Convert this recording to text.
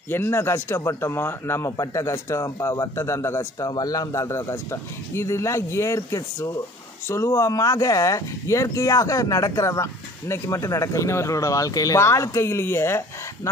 என்ன கஷ்டப்பட்டோமோ, நம்ம பட்ட கஷ்டம், வத்த தந்த கஷ்டம், வல்லம் தாழ்ற கஷ்டம், இதெல்லாம் இயற்கை சுலபமாக இயற்கையாக நடக்கிறதான். இன்னைக்கு மட்டும் நடக்கிறது மீனவர்களோட வாழ்க்கையிலேயே.